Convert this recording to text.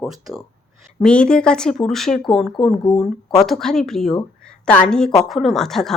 করত। মেয়েদের কাছে পুরুষের কোন কোন গুণ কতখানি প্রিয় তা নিয়ে কখনো মাথা।